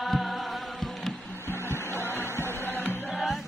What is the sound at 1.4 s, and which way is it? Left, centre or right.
Music, left.